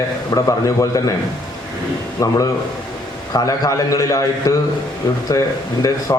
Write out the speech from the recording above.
ഇവിടെ പറഞ്ഞ പോലെ തന്നെ നമ്മൾ കാലാകാലങ്ങളിലായിട്ട് ഇവിടുത്തെ ഇതിന്റെ.